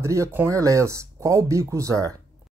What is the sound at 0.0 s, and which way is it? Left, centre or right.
Speech, right.